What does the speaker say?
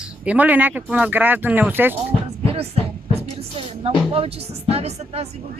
Има ли някакво надграждане? Усещане? О, разбира се, много повече състави са тази година.